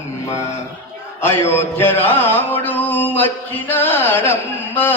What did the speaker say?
Ayodhya Ramudu వచ్చినాడమ్మ.